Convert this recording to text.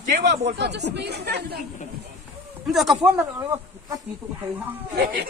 Kewa bol ta. Nda ka phone na ka ti tu thei ha.